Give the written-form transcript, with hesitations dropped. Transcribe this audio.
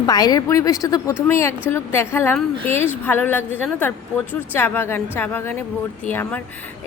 বাইরের পরিবেশটা তো প্রথমেই এক ঝলক দেখালাম, বেশ ভালো লাগছে জানো তো। আর প্রচুর চা বাগান, চা বাগানে ভর্তি। আমার।